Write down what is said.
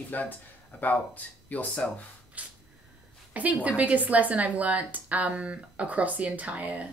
You've learnt about yourself. I think the biggest lesson I've learnt across the entire